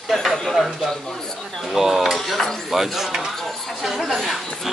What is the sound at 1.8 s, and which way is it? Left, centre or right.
Speech, centre.